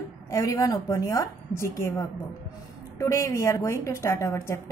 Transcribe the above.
Everyone open your GK workbook. Today we are going to start our chapter.